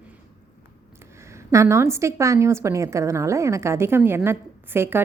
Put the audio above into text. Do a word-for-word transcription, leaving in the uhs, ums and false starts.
நான் nonstick pan use பண்ணியிருக்கிறதுனால எனக்கு அதிகம் எண்ணெய் சேர்க்கா.